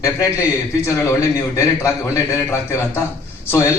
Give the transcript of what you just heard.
Definitely future ಅಲ್ಲಿ ಒಳ್ಳೆ ನೀವು ಡೈರೆಕ್ಟರ್ ಆಗಿ, ಒಳ್ಳೆ ಡೈರೆಕ್ಟರ್ ಆಗ್ತೀರಾ ಅಂತ. ಸೊ ಎಲ್ಲ.